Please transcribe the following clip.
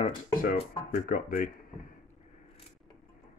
So we've got the